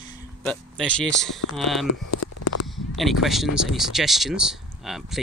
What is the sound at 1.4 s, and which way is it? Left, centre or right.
Speech, left.